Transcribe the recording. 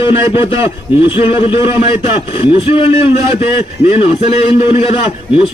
అయిపోతా, ముస్లింలకు దూరం అయితా. ముస్లింలు నీళ్ళు తాగితే నేను అసలే హిందువుని కదా.